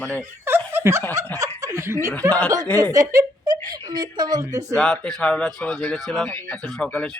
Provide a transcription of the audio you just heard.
মানে মিথ্যা বলতেছে, মিথ্যা বলতেছে। রাতে সারা রাত সময় জেগেছিলাম। আচ্ছা, সকালে।